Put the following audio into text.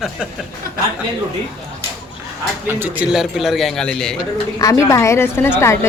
आमची चिल्लर पिल्लर गँग आलेली आहे. आम्ही बाहेर असताना स्टार्टर.